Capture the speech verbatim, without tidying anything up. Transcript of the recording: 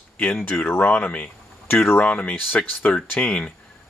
in Deuteronomy. Deuteronomy six thirteen.